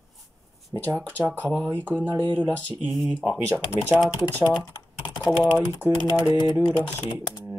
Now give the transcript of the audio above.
めちゃくちゃ可愛くなれるらしい。あ、いいじゃん。めちゃくちゃ可愛くなれるらしい。